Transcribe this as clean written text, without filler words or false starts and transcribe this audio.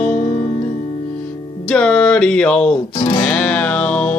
Dirty old town.